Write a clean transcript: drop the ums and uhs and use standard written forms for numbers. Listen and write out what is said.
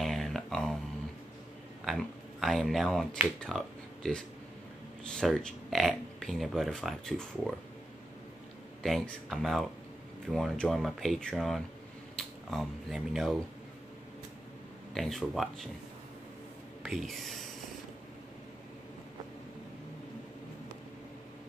And I am now on TikTok. Just search at peanutbutter524. Thanks. I'm out. If you want to join my Patreon, let me know. Thanks for watching. Peace.